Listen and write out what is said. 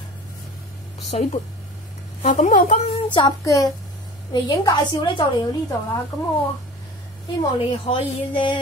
水撥。啊，咁我今集嘅微影介紹咧就嚟到呢度啦。咁我希望你可以咧。